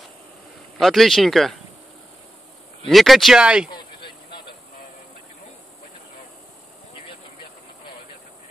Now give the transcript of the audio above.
Отличненько. Не качай.